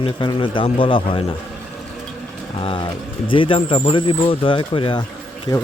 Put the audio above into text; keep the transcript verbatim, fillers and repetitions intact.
কারণে দাম বলা হয় না। আর যে দামটা বলে দিব, দয়া করে কেউ।